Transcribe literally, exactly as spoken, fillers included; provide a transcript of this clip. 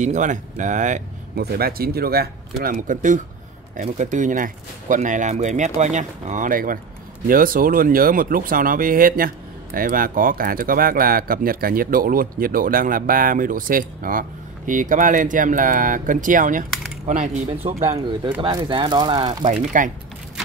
Các bác này. Đấy, một phẩy ba chín ki lô gam, tức là một cân tư. Đấy, một cân tư như này. Cuộn này là mười mét các bác nhá. Đó, đây các bác này. Nhớ số luôn, nhớ một lúc sau nó mới hết nhá. Đấy, và có cả cho các bác là cập nhật cả nhiệt độ luôn. Nhiệt độ đang là ba mươi độ C. Đó. Thì các bác lên cho em là cân treo nhá. Con này thì bên shop đang gửi tới các bác cái giá đó là bảy mươi cành.